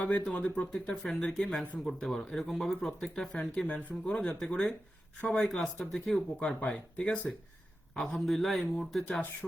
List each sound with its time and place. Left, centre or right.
0.3 s speech: centre